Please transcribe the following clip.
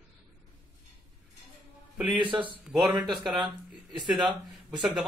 پُلیٖسس، گورمنٹس کران استدعا، بہٕ چھُسکھ دپان۔